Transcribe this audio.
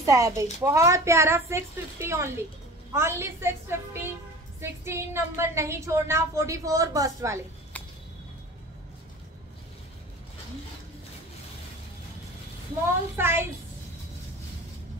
है भाई, बहुत प्यारा, 650 only, only 650। 16 number नहीं छोड़ना, 44 बस्ट वाले। Small size.